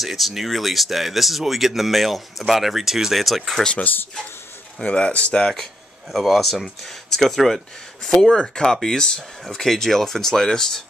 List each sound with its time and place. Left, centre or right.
0.0 s speech: centre
4.8 s speech: left
6.1 s speech: centre